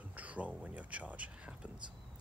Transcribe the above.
Control when your charge happens.